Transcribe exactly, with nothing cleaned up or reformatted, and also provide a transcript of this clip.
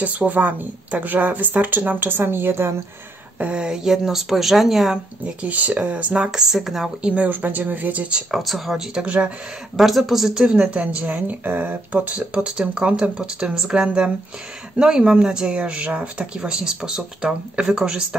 Słowami. Także wystarczy nam czasami jeden, jedno spojrzenie, jakiś znak, sygnał i my już będziemy wiedzieć, o co chodzi. Także bardzo pozytywny ten dzień pod, pod tym kątem, pod tym względem. No i mam nadzieję, że w taki właśnie sposób to wykorzystacie.